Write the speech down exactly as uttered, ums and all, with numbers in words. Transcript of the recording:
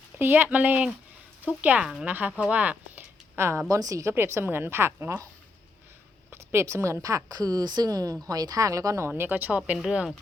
เพลี้ยแมลงทุกอย่างนะคะ เพราะว่า บอนสีก็เปรียบเสมือนผักเนาะ เปรียบเสมือนผักคือซึ่งหอยทากแล้วก็หนอนเนี่ยก็ชอบเป็นเรื่อง